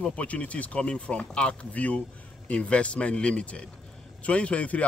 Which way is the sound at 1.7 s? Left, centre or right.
Left.